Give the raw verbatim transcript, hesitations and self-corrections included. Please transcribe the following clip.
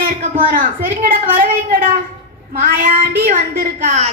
இருக்க போறோம். சரிங்கடா, வர வைங்கடா. மாயாண்டி வந்திருக்கா.